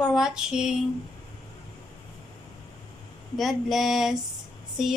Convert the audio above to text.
For watching. God bless. See you.